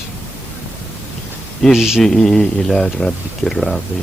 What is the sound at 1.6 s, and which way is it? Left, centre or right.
Speech, centre.